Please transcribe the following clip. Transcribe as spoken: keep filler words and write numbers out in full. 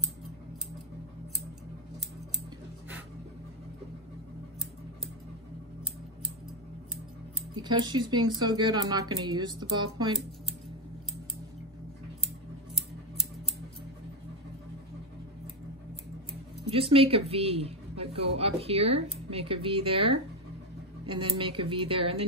Because she's being so good, I'm not gonna use the ballpoint. Just make a V, like go up here, make a V there, and then make a V there. And then